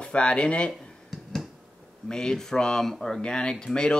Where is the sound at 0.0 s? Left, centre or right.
Left.